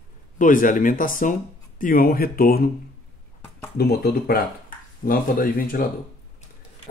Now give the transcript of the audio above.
Dois é a alimentação e um é o retorno do motor do prato, lâmpada e ventilador.